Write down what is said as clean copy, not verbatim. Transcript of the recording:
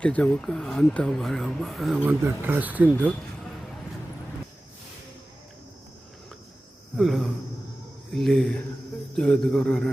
ಜಮಕ ಅಂತ ಒಂದು ಟ್ರಸ್ಟಿಂದು. ಇಲ್ಲಿ ಜಗದ್ಗುರು.